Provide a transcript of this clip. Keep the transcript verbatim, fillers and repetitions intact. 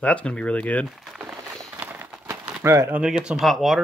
That's gonna be really good. All right, I'm gonna get some hot water.